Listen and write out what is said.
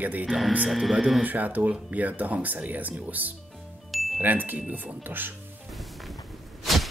Engedélyt a hangszer tulajdonosától, mielőtt a hangszeréhez nyúlsz. Rendkívül fontos.